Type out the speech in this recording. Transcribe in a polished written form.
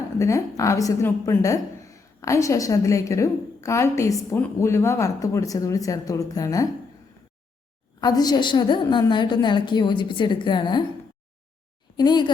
ഇതിന് ആവശ്യത്തിന് ഉപ്പുണ്ട്. അതിനുശേഷം അതിലേക്കൊരു 1/4 ടീസ്പൂൺ ഉലുവ വറുത്ത് പൊടിച്ചതുകൂടി ചേർത്ത് കൊടുക്കുകയാണ്. അതിനുശേഷം അത് നന്നായിട്ടൊന്ന് ഇളക്കി യോജിപ്പിച്ചെടുക്കുകയാണ്. ഇനി ഈ